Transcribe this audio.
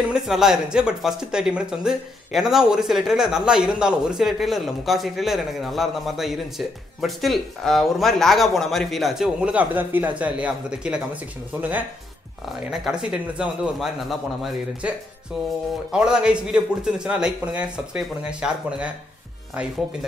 Minutes நல்லா இருந்துச்சு. But first 30 minutes வந்து என்னதான் ஒரு சில ட்ரெய்லர் நல்லா இருந்தாலும், ஒரு சில ட்ரெய்லர் இல்லை முக்காசி ட்ரெய்லர் எனக்கு நல்லா இருந்த மாதிரி தான் இருந்துச்சு. பட் ஸ்டில் ஒரு மாதிரி லேகாக போன மாதிரி ஃபீல் ஆச்சு. உங்களுக்கு அப்படி தான் ஃபீல் ஆச்சா இல்லையா அப்படின்றத கீழே கமெண்ட் செக்ஷனில் சொல்லுங்கள். ஏன்னா கடைசி 10 மினிட்ஸ் தான் வந்து ஒரு மாதிரி நல்லா போன மாதிரி இருந்துச்சு. ஸோ அவ்வளோதான் கைஸ். வீடியோ பிடிச்சிருந்துச்சுன்னா லைக் பண்ணுங்கள், சப்ஸ்கிரைப் பண்ணுங்கள், ஷேர் பண்ணுங்கள். I hope இந்த